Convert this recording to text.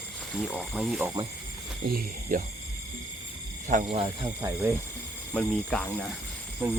มีออกไหมมีออกไหมเอ๊ะเดี๋ยว ช่างว่าช่างใส่ไว้ มันมีกลางนะมัน